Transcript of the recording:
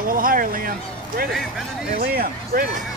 A little higher, Liam. Hey, Liam.